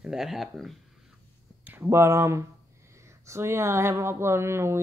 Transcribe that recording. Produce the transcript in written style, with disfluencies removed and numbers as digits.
And that happened. But, so yeah, I haven't uploaded in a week.